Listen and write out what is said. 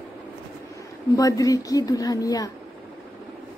Badri Ki Dulhania.